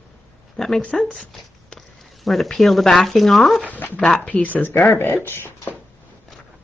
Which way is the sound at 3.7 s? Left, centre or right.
Left.